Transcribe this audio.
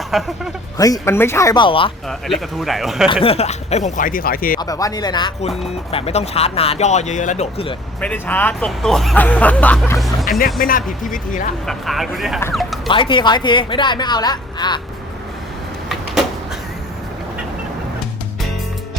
เฮ้ย มันไม่ใช่เปล่าวะ เอออันนี้กระทู้ไหนวะ เฮ้ยผมขออีกทีขออีกที เอาแบบว่านี่เลยนะ คุณแบบไม่ต้องชาร์จนานย่อเยอะๆแล้วโดดขึ้นเลย ไม่ได้ชาร์จส่งตัว อันเนี้ยไม่น่าผิดที่วิธีละ สังขารกูเนี่ย ขออีกทีขออีกที ไม่ได้ไม่เอาละอ่ะ